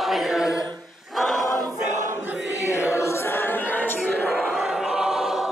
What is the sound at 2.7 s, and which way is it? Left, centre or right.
Choir, left.